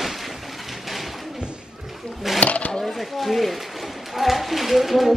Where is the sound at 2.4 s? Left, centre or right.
Left.